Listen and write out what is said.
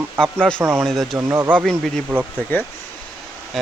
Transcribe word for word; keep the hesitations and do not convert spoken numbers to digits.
আপনার সোনামণিদের জন্য Robin BD blog থেকে।